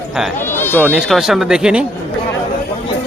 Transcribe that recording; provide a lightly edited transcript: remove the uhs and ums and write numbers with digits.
হ্যাঁ, চলো নেক্সট কালেকশনটা দেখে নিই।